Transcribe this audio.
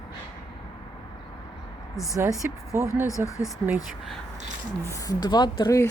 Засіб вогнезахисний. В 2-3.